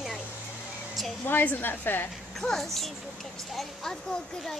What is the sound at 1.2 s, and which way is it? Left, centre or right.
Speech, left.